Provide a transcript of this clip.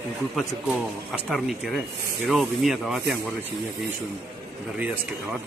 Inkulpatzeko aztarnik ere. Gero 2001ean Guardia Zibilak egin zuen berridazketa bat.